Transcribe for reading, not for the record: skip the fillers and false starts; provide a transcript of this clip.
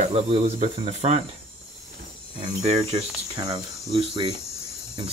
Got lovely Elizabeth in the front, and they're just kind of loosely.